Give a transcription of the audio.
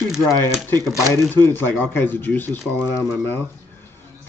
Too dry. I take a bite into it, it's like all kinds of juices falling out of my mouth.